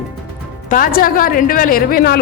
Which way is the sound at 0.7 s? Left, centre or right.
Left.